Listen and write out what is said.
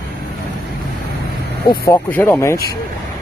O foco geralmente